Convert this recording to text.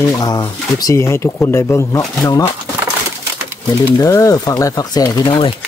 FC ໃຫ້ທຸກຄົນໄດ້ເບິ່ງເນາະ ພີ່ນ້ອງເນາະ. ຢ່າລືມເດີ ຝາກໄລຝາກແຊພີ່ນ້ອງເອີຍ.